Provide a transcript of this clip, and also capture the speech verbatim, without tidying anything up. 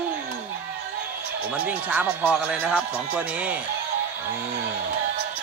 โอ้มันวิ่งช้าพอๆกันเลยนะครับสองตัวนี้ นี่